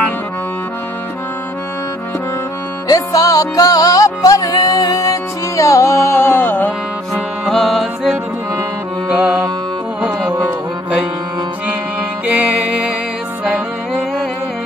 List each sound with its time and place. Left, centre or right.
2.9 s music: left
7.4 s music: centre
9.1 s music: right
12.3 s music: centre
13.5 s music: centre